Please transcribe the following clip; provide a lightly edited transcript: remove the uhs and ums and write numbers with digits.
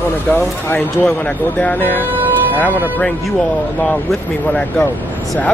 Want to go. I enjoy when I go down there, and I want to bring you all along with me when I go. So I